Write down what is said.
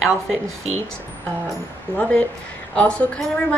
Outfit and feet. Love it. Also kind of reminds